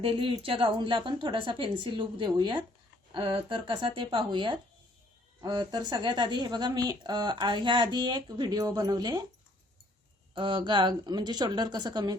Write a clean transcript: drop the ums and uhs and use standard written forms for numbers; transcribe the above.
Daily यूजच्या गाऊनला आपण थोडासा fancy look देऊयात. तर कसा ते पाहूयात. तर सगळ्यात आधी हे बघा, मी ह्या आधी एक व्हिडिओ बनवले, म्हणजे शोल्डर कसं कमी.